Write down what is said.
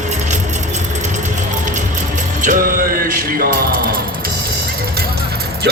Jai Shri Ram.